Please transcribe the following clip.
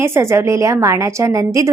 सजवलेल्या मानाच्या नंदी.